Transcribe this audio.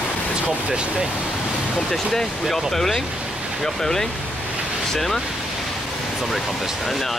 It's competition day. Competition day. We got bowling. We got bowling. Cinema. It's not really competition. No,